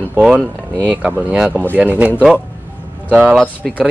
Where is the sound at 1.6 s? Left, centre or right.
Right; by 3.4 s centre.